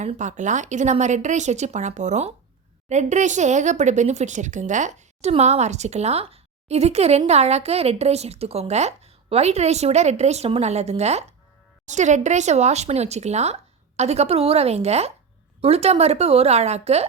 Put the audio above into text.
பார்க்கலாம். இது நம்ம ரெட் ரைஸ் வச்சு பண்ண போகிறோம். ரெட் ரைஸில் ஏகப்பட்ட பெனிஃபிட்ஸ் இருக்குங்க. ஃபஸ்ட்டு மாவு அரைச்சிக்கலாம். இதுக்கு 2 அழாக்கு ரெட் ரைஸ் எடுத்துக்கோங்க. ஒயிட் ரைஸை விட ரெட் ரைஸ் ரொம்ப நல்லதுங்க. ஃபஸ்ட்டு ரெட் ரைஸை வாஷ் பண்ணி வச்சுக்கலாம். அதுக்கப்புறம் ஊற வைங்க. உளுத்தம்பருப்பு ஒரு அழாக்கு.